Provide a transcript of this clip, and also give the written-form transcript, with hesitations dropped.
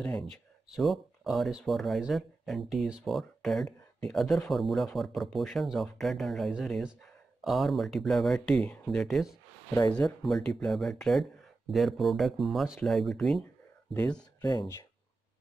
Range. So R is for riser and T is for tread. The other formula for proportions of tread and riser is R multiplied by T, that is riser multiplied by tread. Their product must lie between this range.